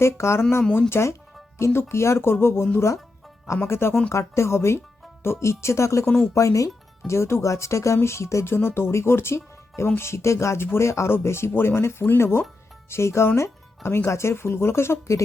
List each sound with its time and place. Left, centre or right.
0.0 s speech: left
7.1 s speech: left